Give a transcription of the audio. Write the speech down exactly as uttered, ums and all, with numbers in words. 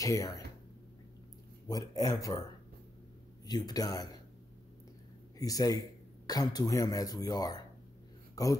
Caring. Whatever you've done. He say, come to him as we are. Go.